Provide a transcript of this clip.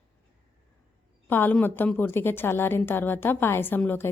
పాలు మొత్తం పూర్తిగా చల్లారిన తర్వాత పాయసంలోకి.